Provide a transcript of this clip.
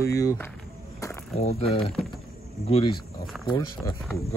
You all the goodies. Of course, I forgot.